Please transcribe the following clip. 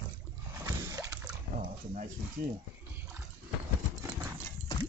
Oh, that's a nice one too.